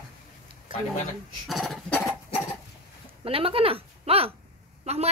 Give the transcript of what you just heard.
Pani mana? Mana makan ah? Ma.